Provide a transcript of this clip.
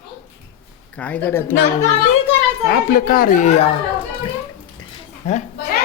काय गड्या तू, आपलं का रे या? हा?